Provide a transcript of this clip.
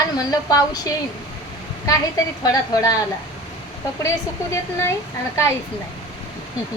म्हणलं पाऊस येईन, काहीतरी थोडा थोडा आला. कपडे सुकू देत नाही आणि काहीच नाही.